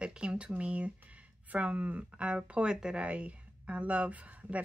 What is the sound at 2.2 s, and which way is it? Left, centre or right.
Speech, right.